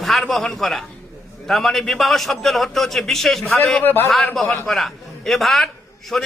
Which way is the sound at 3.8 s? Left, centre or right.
Left.